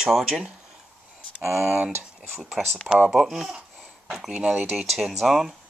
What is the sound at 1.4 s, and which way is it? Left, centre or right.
Speech, right.